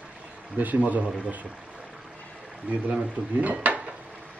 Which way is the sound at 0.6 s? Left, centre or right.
Right.